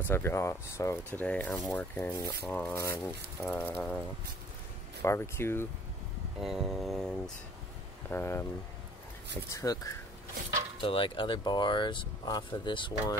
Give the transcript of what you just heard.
What's up, y'all? So today I'm working on barbecue, and I took the other bars off of this one.